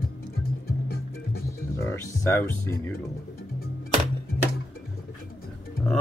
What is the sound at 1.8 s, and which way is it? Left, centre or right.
Speech, centre.